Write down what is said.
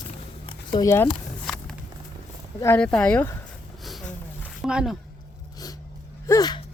So, yan. Mag-ari tayo. Mga ano.